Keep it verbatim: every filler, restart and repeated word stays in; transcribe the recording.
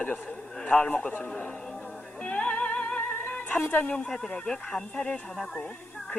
잘 먹었습니다. 참전용사들에게 감사를 전하고.